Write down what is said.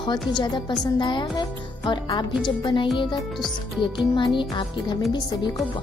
बहुत ही ज़्यादा पसंद आया है और आप भी जब बनाइएगा तो यकीन मानिए आपके घर में भी सभी को।